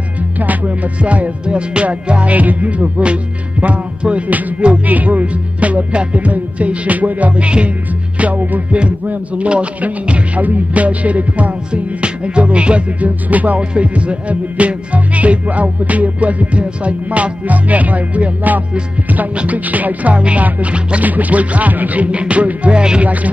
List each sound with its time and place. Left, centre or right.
0.4 s music: right
8.2 s music: right
11.7 s music: right
13.6 s music: right